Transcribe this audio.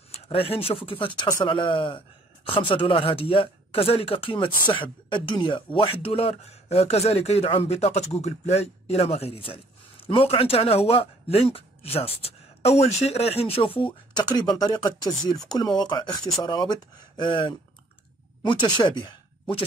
رايحين نشوفوا كيف تتحصل على 5 دولار هدية، كذلك قيمة السحب الدنيا 1 دولار، كذلك يدعم بطاقة جوجل بلاي إلى ما غير ذلك. الموقع نتاعنا هو لينك جاست. أول شيء رايحين نشوفوا تقريبا طريقة التسجيل في كل مواقع اختصار روابط متشابهة.